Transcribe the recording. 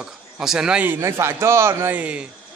O sea, no hay factor, no hay.